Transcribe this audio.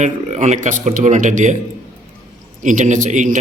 অনেক কাজ করতে পারবেন এটা দিয়ে। ইন্টারনেট।